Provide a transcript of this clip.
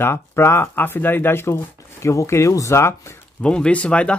Tá? Para a finalidade que eu vou querer usar. Vamos ver se vai dar.